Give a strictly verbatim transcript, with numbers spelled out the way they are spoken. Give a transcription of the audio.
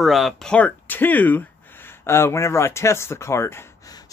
For uh, part two, uh, whenever I test the cart.